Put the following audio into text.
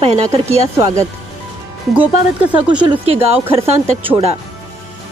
पहनाकर किया स्वागत। गोपावत को सकुशल उसके गांव खरसान तक छोड़ा।